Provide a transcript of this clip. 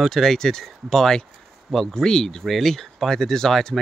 Motivated by, well, greed, really, by the desire to